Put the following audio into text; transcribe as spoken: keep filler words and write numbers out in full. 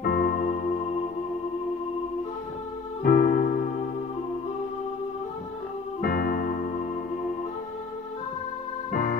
(no speech)